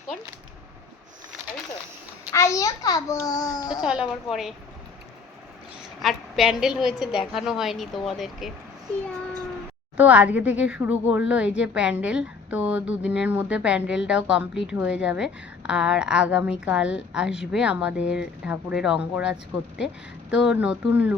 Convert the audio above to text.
কোন? আমিও খাবো। তো চল আবার পরে। আর প্যান্ডেল হয়েছে, দেখানো হয়নি তোমাদেরকে। তো আজকে থেকে শুরু করলো এই যে প্যান্ডেল, তো দুদিনের মধ্যে প্যান্ডেলটাও কমপ্লিট হয়ে যাবে। আর আগামীকাল আসবে আমাদের ঠাকুরের অঙ্গরাজ করতে। তো নতুন।